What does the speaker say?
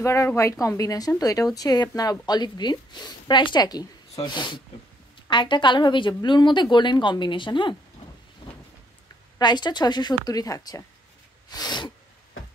আর white combination. তো এটা হচ্ছে আপনার অলিভ গ্রিন। প্রাইসটা কি? 670। আর একটা কালার হবে যে ব্লুর মধ্যে গোল্ডেন কম্বিনেশন। হ্যাঁ, প্রাইসটা 670ই থাকছে।